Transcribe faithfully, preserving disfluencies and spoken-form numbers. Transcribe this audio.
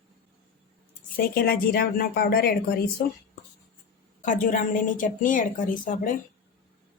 શેકેલા જીરાનો powder add કરીશું. ખજૂર આમલીની ચટણી add કરીશું આપણે.